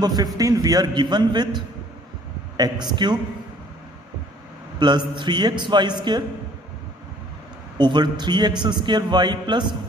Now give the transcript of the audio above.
Number 15, we are given with x cube plus 3xy square over 3x square y plus